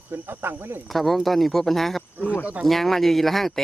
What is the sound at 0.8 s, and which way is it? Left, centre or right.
Speech, centre.